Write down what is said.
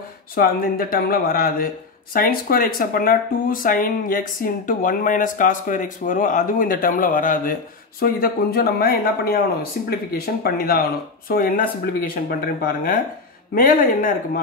So இந்த டேர்மில் வராது. Sine square X அப்படின்னா 2 sin x into 1 minus cos square x வரும். அதுவும் இந்த டேர்மில் வராது. ஸோ இதை கொஞ்சம் நம்ம என்ன பண்ணி ஆகணும்? சிம்பிளிஃபிகேஷன் பண்ணி தான் ஆகணும். ஸோ என்ன சிம்பிளிஃபிகேஷன் பண்ணுறேன்னு பாருங்கள். மேலே என்ன இருக்குமா?